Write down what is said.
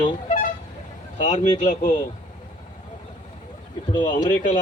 కార్మికులకు ఇప్పుడు అమెరికాలో.